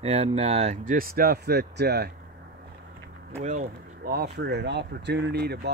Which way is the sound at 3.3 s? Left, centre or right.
Right.